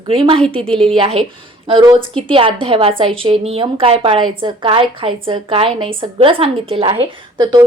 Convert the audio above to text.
माहिती दिलेली आहे. रोज किती अध्याय वाचायचे, नियम काय पाळायचं, काय खायचं, काय नाही, सगळं सांगितलेलं आहे. तर तो